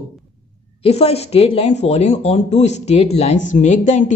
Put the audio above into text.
If a straight line falling on two straight lines make the